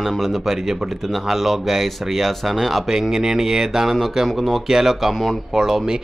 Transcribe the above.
നമ്മളിന്ന് പരിചയപ്പെടുത്തുന്ന. Hello guys, റിയാസാണ്. അപ്പോൾ എങ്ങനെയാണ് ഏതാണെന്നൊക്കെ നമുക്ക് നോക്കിയാലോ. Come on, follow me.